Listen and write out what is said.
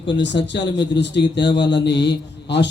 కొన్ని సత్యాలు మీ దృష్టికి తేవాలని.